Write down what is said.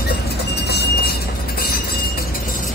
(no speech)